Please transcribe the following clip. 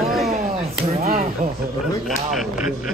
Wow. Wow.